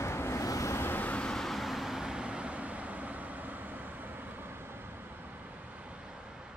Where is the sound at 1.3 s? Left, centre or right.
Centre.